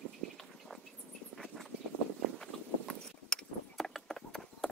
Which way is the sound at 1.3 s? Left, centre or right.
Centre.